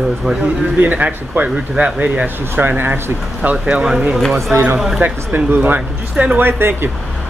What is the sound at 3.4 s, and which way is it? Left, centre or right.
Speech, right.